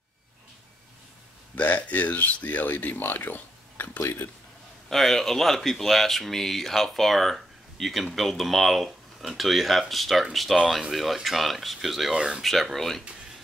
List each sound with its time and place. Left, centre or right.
1.5 s speech: left
4.8 s speech: centre
12.1 s speech: centre
12.4 s speech: centre